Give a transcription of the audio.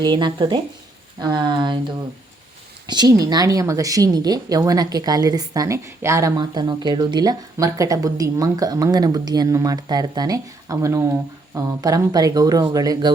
ಏನಾಗ್ತದೆ, ಇದು ಶೀನಿ, ನಾಣಿಯ ಮಗ ಶೀನಿಗೆ ಯೌವನಕ್ಕೆ ಕಾಲಿರಿಸ್ತಾನೆ. ಯಾರ ಮಾತನ್ನು ಕೇಳುವುದಿಲ್ಲ. ಮರ್ಕಟ ಬುದ್ಧಿ, ಮಂಗನ ಬುದ್ಧಿಯನ್ನು ಮಾಡ್ತಾ ಇರ್ತಾನೆ ಅವನು. ಪರಂಪರೆ ಗೌರವಗಳು.